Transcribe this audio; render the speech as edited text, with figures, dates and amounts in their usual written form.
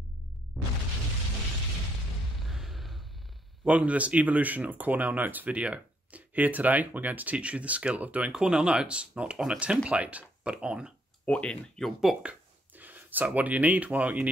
Welcome to this evolution of Cornell Notes video. Here today, we're going to teach you the skill of doing Cornell Notes, not on a template, but on or in your book. So what do you need? Well, you need